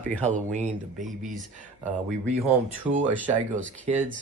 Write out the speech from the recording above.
Happy Halloween, the babies. We rehomed two of Shygo's kids.